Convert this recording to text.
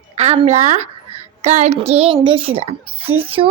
আমরা কালকে গেছিলাম শিশু।